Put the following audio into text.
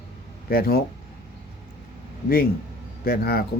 86 วิ่ง 85 ก็